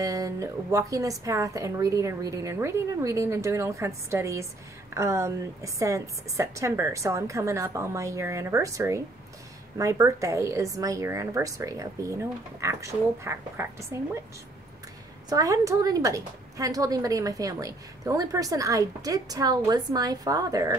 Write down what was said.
Walking this path and reading and reading and reading and reading and doing all kinds of studies since September. So I'm coming up on my year anniversary. My birthday is my year anniversary of being an actual practicing witch. So I hadn't told anybody. Hadn't told anybody in my family. The only person I did tell was my father.